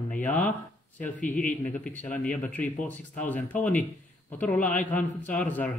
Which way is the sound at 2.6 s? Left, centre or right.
Left.